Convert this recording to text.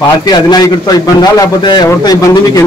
Party అధినాయకుడితో ఇబ్బందా లేకపోతే ఎవరితో ఇబ్బంది మీకు?